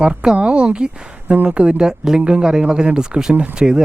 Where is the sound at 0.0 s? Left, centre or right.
Centre.